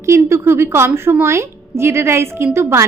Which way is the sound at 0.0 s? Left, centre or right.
Right.